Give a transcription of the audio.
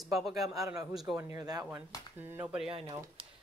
Bubblegum, I don't know who's going near that one. Nobody I know.